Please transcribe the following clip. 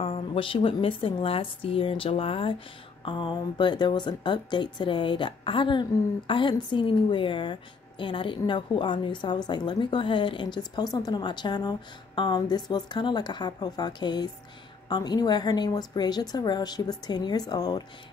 Well, she went missing last year in July, but there was an update today that I hadn't seen anywhere, and I didn't know who all knew, so I was like, let me go ahead and just post something on my channel. This was kind of like a high profile case. Anyway, her name was Breasia Terrell. She was 10 years old.